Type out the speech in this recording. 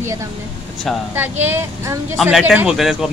लिया था हमने। अच्छा, ताकि हम जो हम लैटर्न बोलते हैं इसको।